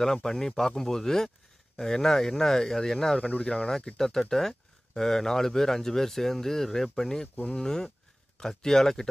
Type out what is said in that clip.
இதெல்லாம் பண்ணி பார்க்கும்போது என்ன அவர் கண்டுபிடிக்கிறாங்கன்னா, கிட்டத்தட்ட 4 பேர் 5 பேர் சேர்ந்து ரேப் பண்ணி கொன்று கத்தியால்.